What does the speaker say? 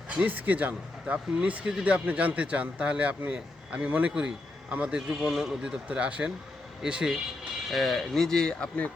নিজকে জানো। তো আপনি নিজকে যদি আপনি জানতে চান, তাহলে আমি মনে করি আমাদের যুব উন্নয়ন অধিদপ্তরে আসেন, এসে নিজে আপনি।